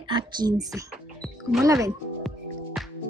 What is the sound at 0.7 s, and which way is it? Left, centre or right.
Music, centre.